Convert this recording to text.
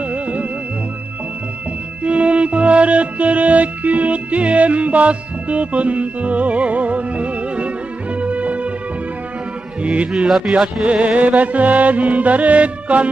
Nun perdere cchiù tiempo a stu pentone. Chillo piaceva sentere.